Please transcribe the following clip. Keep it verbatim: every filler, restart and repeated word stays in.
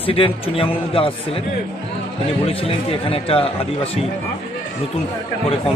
President Chunia Murmu আসছিলেন, তিনি বলেছিলেন যে এখানে একটা আদিবাসী নতুন করে।